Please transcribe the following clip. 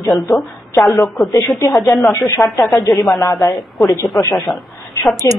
পর্যন্ত 4,63,960 টাকা জরিমানা আদায় করেছে প্রশাসন। সবচেয়ে।